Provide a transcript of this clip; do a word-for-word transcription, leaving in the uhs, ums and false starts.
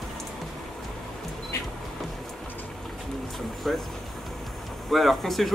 Nous y sommes presque. Ouais, alors quand c'est